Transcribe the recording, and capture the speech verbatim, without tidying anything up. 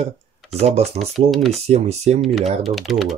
за баснословные семь и семь миллиардов долларов.